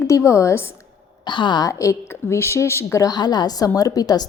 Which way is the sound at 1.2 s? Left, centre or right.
Left.